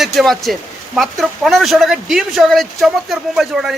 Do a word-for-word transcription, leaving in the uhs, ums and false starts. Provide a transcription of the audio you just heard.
দেখতে পাচ্ছেন, মাত্র পনেরোশো টাকা ডিম সহকারে চমৎকার মুম্বাই জোড়া।